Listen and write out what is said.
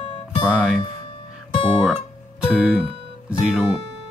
5, 4, 2, 0.